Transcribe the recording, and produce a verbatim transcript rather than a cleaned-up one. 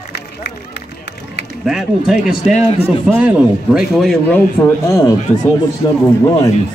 That will take us down to the final breakaway roper of performance number one.